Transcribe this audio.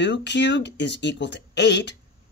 2 cubed is equal to 8.